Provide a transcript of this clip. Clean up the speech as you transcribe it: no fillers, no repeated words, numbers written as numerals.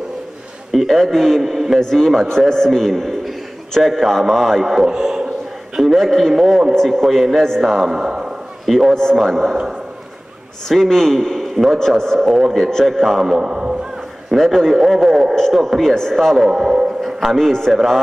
I Edin, Mezimac, Esmin, čeka majko. I neki momci koje ne znam, i Osman. Svi mi noćas ovdje čekamo. Ne bi li ovo što prije stalo, a mi se vratili.